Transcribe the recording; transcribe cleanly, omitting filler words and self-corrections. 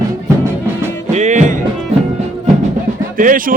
हे ते.